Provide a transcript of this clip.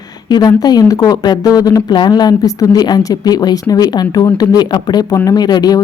ఇదంతా ఎందుకో పెద్ద వదిన ప్లాన్లా అనిపిస్తుంది అని చెప్పి వైష్ణవి అంటూ ఉంటుంది. అప్పుడే పున్నమి రెడీ.